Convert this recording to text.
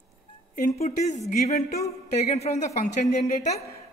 Input is given to taken from the function generator.